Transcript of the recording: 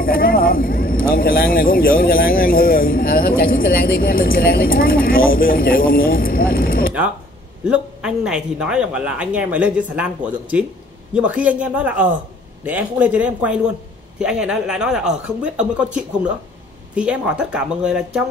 Không, xà lan này cũng không dượng, xà lan em hư rồi. Không chạy xuống xà lan đi, em lên xà lan đi. Rồi biết không chịu không nữa. Đó, lúc anh này thì nói rằng là anh em mày lên trên xà lan của Dượng Chín, nhưng mà khi anh em nói là để em cũng lên trên đấy em quay luôn, thì anh này lại nói là không biết ông ấy có chịu không nữa. Thì em hỏi tất cả mọi người là trong.